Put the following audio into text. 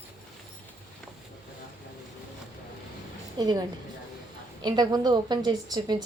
ఇదిగోండి, ఇంతకుముందు ఓపెన్ చేసి చూపించాను.